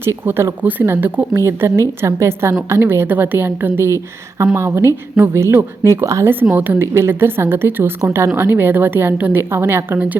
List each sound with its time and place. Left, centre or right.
0.3 s a woman's voice: right
1.5 s a woman's voice: right
6.5 s a woman's voice: right
6.9 s a woman's voice: right